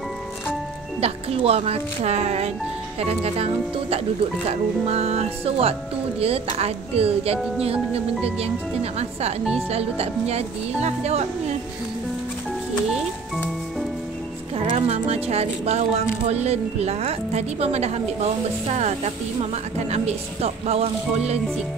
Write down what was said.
Dah keluar makan. Kadang-kadang tu tak duduk dekat rumah. So waktu dia tak ada. Jadinya benda-benda yang kita nak masak ni selalu tak menjadilah jawabnya. Okey. Sekarang Mama cari bawang Holland pula. Tadi Mama dah ambil bawang besar, tapi Mama akan ambil stok bawang Holland sikit.